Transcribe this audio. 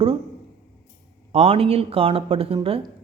ஆணியில் காணப்படுகின்ற.